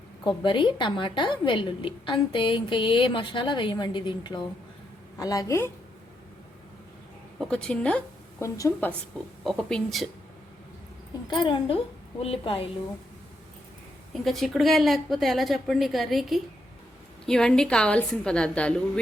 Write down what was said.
కొబ్బరి, టమాటా, వెల్లుల్లి, అంతే. ఇంకా ఏ మసాలా వేయమండి దీంట్లో. అలాగే ఒక చిన్న కొంచెం పసుపు, ఒక పించ్, ఇంకా 2 ఉల్లిపాయలు. ఇంకా చిక్కుడుకాయలు లేకపోతే ఎలా చెప్పండి కర్రీకి. ఇవన్నీ కావాల్సిన పదార్థాలు.